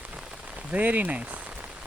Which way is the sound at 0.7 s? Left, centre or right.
Right.